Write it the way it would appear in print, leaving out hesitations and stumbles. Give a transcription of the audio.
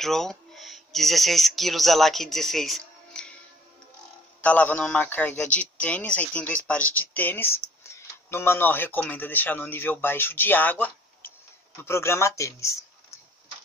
Throw, 16 quilos, a LAC 16. Tá lavando uma carga de tênis, aí tem dois pares de tênis. No manual recomenda deixar no nível baixo de água, no programa tênis.